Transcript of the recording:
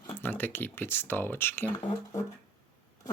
На такі підставочки.